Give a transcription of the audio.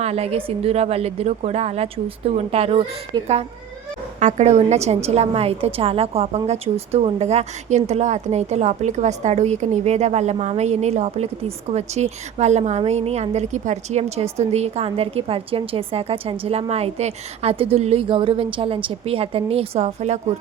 అలాగే సింధూర వాళ్ళిద్దరూ కూడా అలా చూస్తూ ఉంటారు. ఇక అక్కడ ఉన్న చంచలమ్మ అయితే చాలా కోపంగా చూస్తూ ఉండగా ఇంతలో అతనైతే లోపలికి వస్తాడు. ఇక నివేద వాళ్ళ మామయ్యని లోపలికి తీసుకువచ్చి వాళ్ళ మామయ్యని అందరికీ పరిచయం చేస్తుంది. ఇక అందరికీ పరిచయం చేశాక చంచలమ్మ అయితే అతిథుల్ని గౌరవించాలని చెప్పి అతన్ని సోఫాలో.